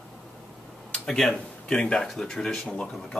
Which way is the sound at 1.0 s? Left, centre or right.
Centre.